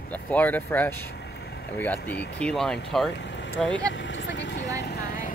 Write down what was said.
The Florida Fresh, and we got the key lime tart, right? Yep, just like a key lime pie.